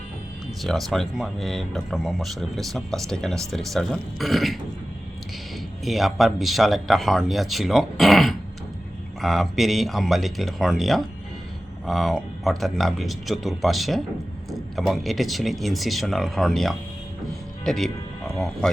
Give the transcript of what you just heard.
জি, আসসালামু আলাইকুম। আমি doctor Mohammad Shariful Islam, plastic anaesthetic surgeon. এই আপার বিশাল একটা হার্নিয়া ছিল, peri umbilical hernia, অর্থাৎ নাভির চতুর্পাশে, এবং এটা ছিল ইনসিশনাল হার্নিয়া। এটা হয়।